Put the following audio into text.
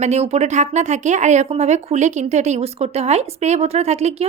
মানে উপরে ঢাকনা থাকে আর এরকমভাবে খুলে কিন্তু এটা ইউজ করতে হয়। স্প্রে বোতল থাকলে কি